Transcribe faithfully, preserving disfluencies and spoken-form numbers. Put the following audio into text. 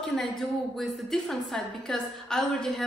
Can I do with the different side? Because I already have